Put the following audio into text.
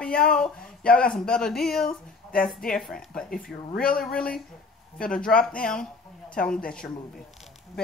Y'all got some better deals. That's different. But if you're really, really finna drop them, tell them that you're moving.